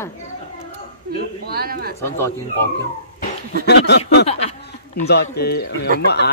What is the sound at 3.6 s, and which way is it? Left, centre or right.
Speech, left.